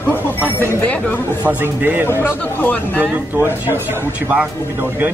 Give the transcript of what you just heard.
O fazendeiro? O fazendeiro. O produtor, né? O produtor de cultivar comida orgânica.